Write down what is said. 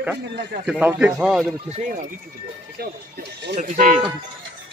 कि साउथ के? हाँ, जब।